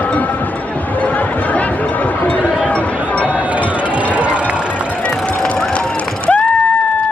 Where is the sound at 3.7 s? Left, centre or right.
Right.